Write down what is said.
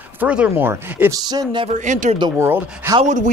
Furthermore, if sin never entered the world, how would we